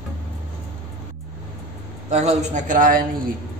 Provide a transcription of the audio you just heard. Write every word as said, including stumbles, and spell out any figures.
Takhle už nakrájený.